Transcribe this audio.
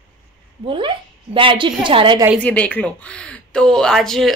बोल रहे बेडशीट बिछा रहा है गाइस, ये देख लो। तो आज।